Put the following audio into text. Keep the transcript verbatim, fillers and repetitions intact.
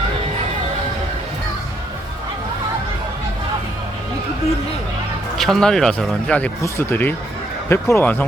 첫날이라서 그런지 아직 부스들이 백 퍼센트 완성.